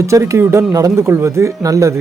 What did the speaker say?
எச்சரிக்கையுடன் நடந்து கொள்வது நல்லது.